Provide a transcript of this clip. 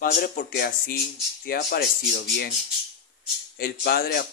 Padre, porque así te ha parecido bien. El Padre.